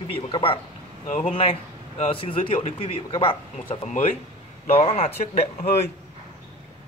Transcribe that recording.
Quý vị và các bạn, hôm nay xin giới thiệu đến quý vị và các bạn một sản phẩm mới, đó là chiếc đệm hơi.